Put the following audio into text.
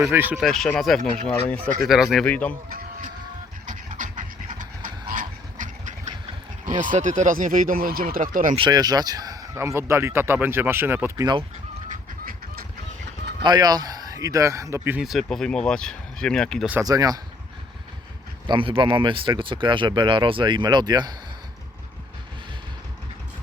Wyjść tutaj jeszcze na zewnątrz, no ale niestety teraz nie wyjdą. Niestety teraz nie wyjdą, będziemy traktorem przejeżdżać. Tam w oddali tata będzie maszynę podpinał. A ja idę do piwnicy powyjmować ziemniaki do sadzenia. Tam chyba mamy, z tego co kojarzę, Bella Rosę i Melodię.